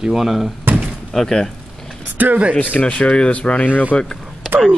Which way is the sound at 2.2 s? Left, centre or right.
Right.